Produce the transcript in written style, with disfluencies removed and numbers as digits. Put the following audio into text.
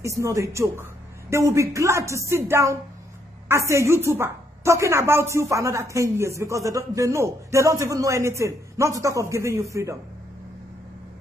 It's not a joke. They will be glad to sit down as a YouTuber talking about you for another 10 years because they know, they don't even know anything, not to talk of giving you freedom.